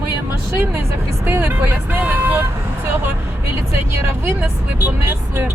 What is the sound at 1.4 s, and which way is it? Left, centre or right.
Speech, right.